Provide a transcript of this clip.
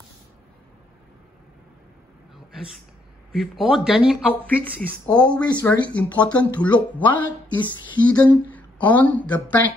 Now, as with all denim outfits, it's always very important to look what is hidden on the back.